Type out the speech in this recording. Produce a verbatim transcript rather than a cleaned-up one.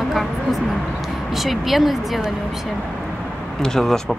Вкусно. Еще и пену сделали вообще. Ну, сейчас даже.